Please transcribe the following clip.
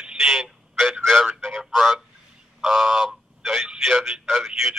Seen basically everything, and for us, you see as a huge